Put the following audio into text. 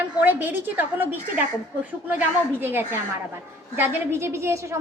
করে বেরিয়েছি তখনও বৃষ্টি, দেখো শুকনো জামাও ভিজে গেছে আমার আবার, যার জন্য ভিজে ভিজে এসে।